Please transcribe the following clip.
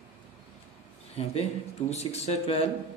यहाँ पे 2 6 12।